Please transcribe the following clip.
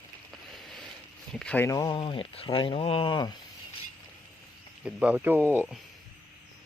เห็ดใครเนาะเห็ดใครเนาะ เห็ดเบาโจ้